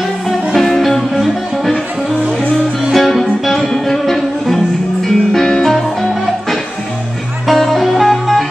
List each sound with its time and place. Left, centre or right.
0.6 s music: centre